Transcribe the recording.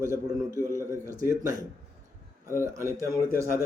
पुढं नोटरीवाल्याला काही खर्च येत नाही आणि त्यामुळे त्या साध्या.